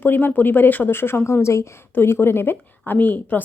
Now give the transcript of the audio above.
পরিমাণ পরিবারের সদস্য সংখ্যা অনুযায়ী তৈরি করে নেবেন। আমি।